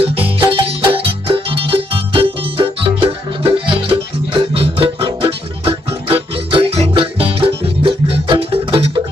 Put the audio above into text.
(no speech)